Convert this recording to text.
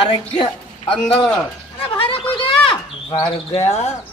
अरे अंदर। अरे बाहर कोई गया? बाहर गया।